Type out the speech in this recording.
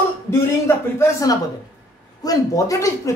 During the preparation of budget. When budget is